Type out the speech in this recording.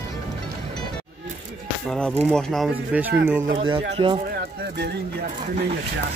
Mana bu mashinamiz 5000 dollar deyapti. Bering deyapti menga.